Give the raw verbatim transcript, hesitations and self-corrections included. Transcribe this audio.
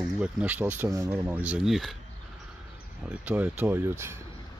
Uvek nešto ostane normalno i za njih. Ali to je to, ljudi.